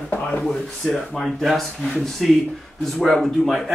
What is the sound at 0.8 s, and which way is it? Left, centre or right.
Speech, centre.